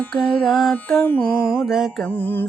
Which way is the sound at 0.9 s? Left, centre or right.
Left.